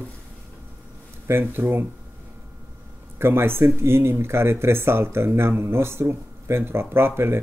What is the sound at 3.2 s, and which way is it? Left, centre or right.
Speech, right.